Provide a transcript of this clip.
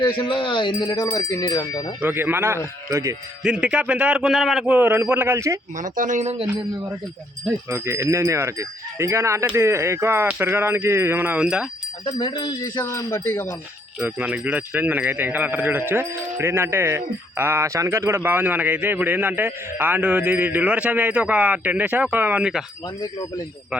స్టేషన్లో 8 లీటర్ల వరకు ఎన్ని అంటాను. ఓకే, ఓకే, దీని పికప్ ఎంత వరకు ఉందని మనకు రెండు పూటలు కలిసి? మన తనైనా 8 వరకు వెళ్తాను. ఓకే, 8 వరకు. ఇంకా అంటే ఎక్కువ పెరగడానికి ఏమైనా ఉందా? అంటే మెయింటెనెన్స్ చేసేదాన్ని బట్టి ఇక వాళ్ళు. ఓకే, మనకి చూడొచ్చు ఫ్రెండ్స్, మనకైతే ఇంకా లెటర్ చూడొచ్చు. ఇప్పుడు ఏంటంటే షన్కట్ కూడా బాగుంది మనకైతే. ఇప్పుడు ఏంటంటే అండ్ ఇది డెలివరీ సమయం అయితే ఒక 10 డేసా, ఒక వన్ వీకా? వన్ వీక్ లోపల వెళ్తాను.